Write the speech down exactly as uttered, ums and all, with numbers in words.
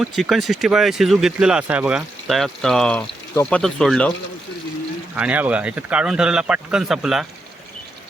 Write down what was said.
Chicken sixty five शिजू घेतलेला असा आहे बघा, त्यात अं, टोपातच सोडलं. आणि हा बघा, ह्याच्यात काढून ठरवला, पटकन संपला.